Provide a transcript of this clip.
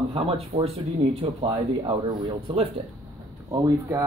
How much force would you need to apply the outer wheel to lift it? Well, we've got